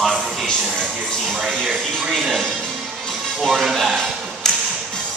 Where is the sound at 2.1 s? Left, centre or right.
Centre.